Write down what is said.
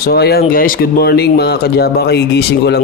So ayan guys, good morning mga kajaba. Kagigising ko lang.